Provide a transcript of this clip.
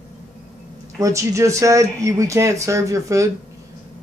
What you just said, we can't serve your food?